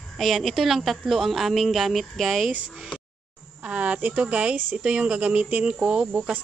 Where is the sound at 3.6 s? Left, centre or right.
Right.